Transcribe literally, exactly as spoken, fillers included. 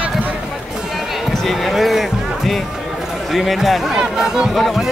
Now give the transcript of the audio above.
Terima kasih. Ni Sri Medan. Kau nak mana?